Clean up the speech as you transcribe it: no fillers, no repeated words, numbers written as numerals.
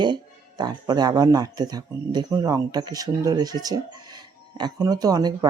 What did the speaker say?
তারপরে আবার নাড়তে থাকুন। দেখুন রঙটা কি সুন্দর এসেছে। এখনও তো অনেক।